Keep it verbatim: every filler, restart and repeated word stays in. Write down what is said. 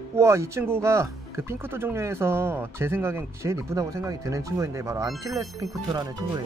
우와, 이 친구가 그 핑크토 종류에서 제 생각엔 제일 이쁘다고 생각이 드는 친구인데 바로 안틸레스 핑크토라는 친구예요.